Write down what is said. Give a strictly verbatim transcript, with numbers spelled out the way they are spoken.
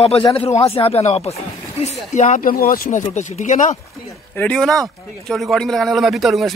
वापस जाना, फिर वहाँ से यहाँ पे आना वापस, इस यहाँ पे हमको वापस छूना है लोटस, ठीक है ना? रेडी हो ना? चलो रिकॉर्डिंग में लगाने वाला मैं अभी करूँगा।